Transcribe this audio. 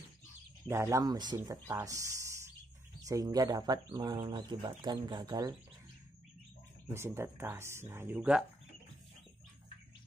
dalam mesin tetas sehingga dapat mengakibatkan gagal mesin tetas. Nah, juga.